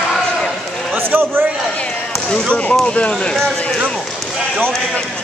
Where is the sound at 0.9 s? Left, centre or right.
Right.